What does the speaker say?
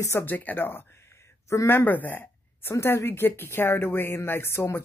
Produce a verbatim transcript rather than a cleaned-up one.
Subject at all. Remember that. Sometimes we get carried away in like so much.